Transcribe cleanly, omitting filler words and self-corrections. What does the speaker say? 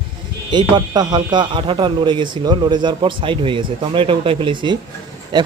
এই পার্টটা হালকা আঠাটা লড়ে গেছিলো, লড়ে যাওয়ার পর সাইড হয়ে গেছে, তো আমরা এটা উঠাই ফেলেছি।